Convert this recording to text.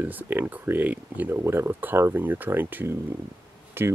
and create, you know, whatever carving you're trying to do.